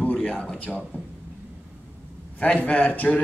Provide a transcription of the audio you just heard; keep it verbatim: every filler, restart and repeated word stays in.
Burjába csap. Fegyver csörög.